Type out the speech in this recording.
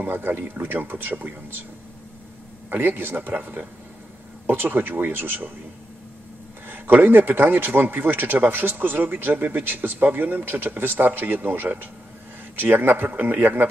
Pomagali ludziom potrzebującym. Ale jak jest naprawdę? O co chodziło Jezusowi? Kolejne pytanie, czy wątpliwość, czy trzeba wszystko zrobić, żeby być zbawionym, czy wystarczy jedną rzecz? Czy jak na